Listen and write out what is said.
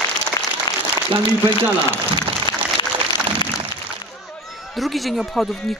Kamil Pękala. Drugi dzień obchodów Dni